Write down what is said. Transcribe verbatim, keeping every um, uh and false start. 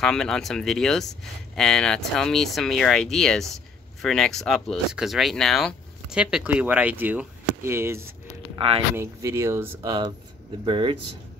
Comment on some videos and uh, tell me some of your ideas for next uploads, because right now, typically what I do is I make videos of the birds.